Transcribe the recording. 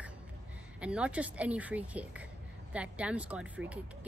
And not just any free kick, that Damsgaard free kick.